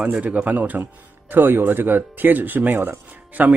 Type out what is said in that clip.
的这个反斗城特有的这个贴纸是没有的，上面。